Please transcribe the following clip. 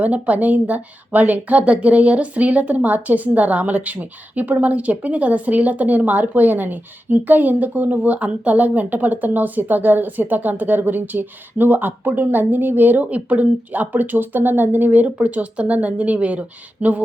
ఏమైనా పని అయిందా? వాళ్ళు ఇంకా దగ్గరయ్యారు. శ్రీలతను మార్చేసింది ఆ రామలక్ష్మి. ఇప్పుడు మనకి చెప్పింది కదా శ్రీలత నేను మారిపోయానని. ఇంకా ఎందుకు నువ్వు అంతలా వెంట పడుతున్నావు సీతాకాంత్ గారి గురించి? నువ్వు అప్పుడు నందిని వేరు, అప్పుడు చూస్తున్న నందిని వేరు, ఇప్పుడు చూస్తున్న నందిని వేరు. నువ్వు.